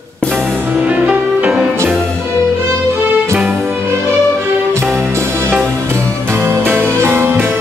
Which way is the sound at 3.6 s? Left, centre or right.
Right.